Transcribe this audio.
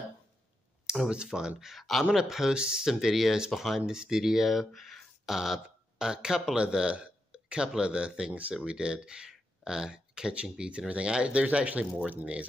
It was fun. I'm going to post some videos behind this video of a couple of the things that we did, catching beads and everything. There's actually more than these.